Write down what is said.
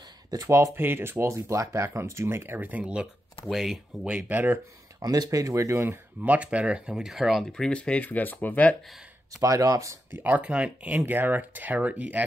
The 12 page as well as the black backgrounds do make everything look way, way better. On this page, we're doing much better than we did on the previous page. We got Skwovet, Spidops, the Arcanine, and Gara Terra EX.